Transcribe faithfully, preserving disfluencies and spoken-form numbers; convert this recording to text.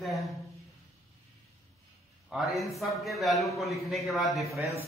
हैं और इन सब के वैल्यू को लिखने के बाद डिफरेंस।